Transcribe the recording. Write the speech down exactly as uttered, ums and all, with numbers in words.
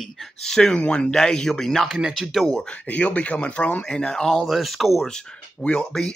Soon one day he'll be knocking at your door. He'll be coming from, and all the scores will be.